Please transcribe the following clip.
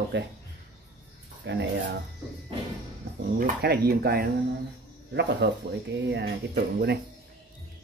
Ok, cái này nó cũng khá là duyên cây, nó rất là hợp với cái tượng của này.